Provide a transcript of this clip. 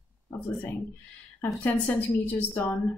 of the thing. I have 10 centimeters done.